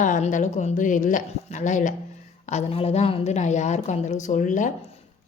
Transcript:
அந்தளவுக்கு வந்து இல்லை, நல்லா இல்லை. அதனால தான் வந்து நான் யாருக்கும் அந்தளவுக்கு சொல்லலை.